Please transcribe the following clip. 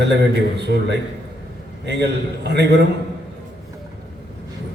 செல்ல வேண்டிய ஒரு சூழ்நிலை. நீங்கள் அனைவரும்.